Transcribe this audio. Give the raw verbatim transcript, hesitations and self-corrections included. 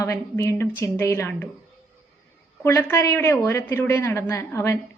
അവൻ വീണ്ടും ചിന്തയിലാണ്ടു. കുളക്കരയുടെ ഓരത്തിലൂടെ നടന്ന് അവൻ.